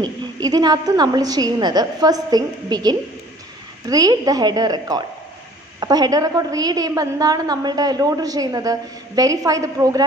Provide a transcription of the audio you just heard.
ഇതിനകത്ത് നമ്മൾ ചെയ്യുന്നത്, first thing, begin, read the header record. അപ്പോൾ header record read ചെയ്യുമ്പോൾ എന്താണ് നമ്മളുടെ ലോഡർ ചെയ്യുന്നത്? Verify the program.